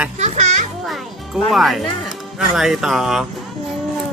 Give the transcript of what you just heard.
พ่อคะกล้วย กล้วย อะไรต่อ